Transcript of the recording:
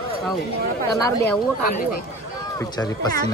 તમારું બેવું કાબુ. બિચારી પસીના.